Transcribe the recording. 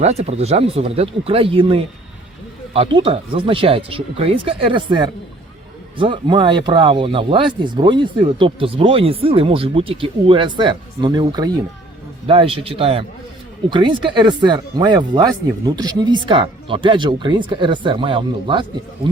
Про державний суверенітет України. А тут зазначається, що Українська РСР має право на власні збройні сили. Тобто збройні сили можуть бути тільки УРСР, але не України. Далі читаємо. Українська РСР має власні внутрішні війська. То опять же, Українська РСР має власні.